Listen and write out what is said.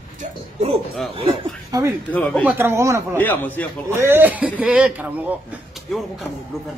Ro. Ah, voilà. Awi. O ma karamɔgɔ mana fɔlɔ. Eh, a ma se yan fɔlɔ. Ee, karamɔgɔ. I b'a dɔn ko karamɔgɔ bolo.